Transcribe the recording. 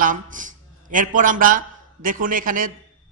এরপর আমরা দেখুন এখানে।